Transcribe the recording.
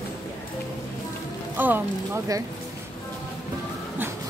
Okay.